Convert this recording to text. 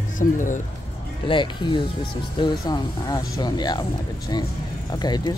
Some little black heels with some studs on them. I'll show them y'all when I get a chance. Okay, this.